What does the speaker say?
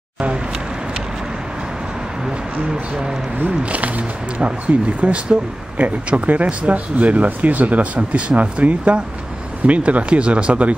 Quindi questo è ciò che resta della chiesa della Santissima Trinità. Mentre la chiesa era stata